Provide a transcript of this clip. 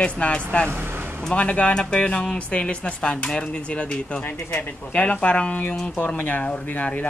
Na stand. Kung mga naghahanap kayo ng stainless na stand, meron din sila dito. 97 po. Kaya lang parang yung forma niya, ordinary lang.